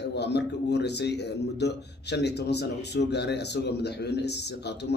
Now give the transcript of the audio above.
Waa markii ugu horreysay muddo 15 sano uu soo gaaray isagoo madaxweyne SSC Khaatumo.